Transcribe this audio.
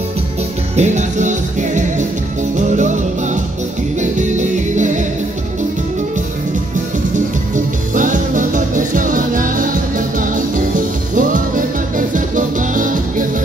Pegasos que Oroma.